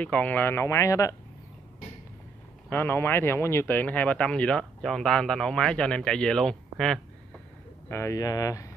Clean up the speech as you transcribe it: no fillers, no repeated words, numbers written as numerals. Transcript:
Còn là nổ máy hết á. Đó, nổ máy thì không có nhiêu tiền, 200-300 gì đó cho người ta nổ máy cho anh em chạy về luôn ha. Rồi.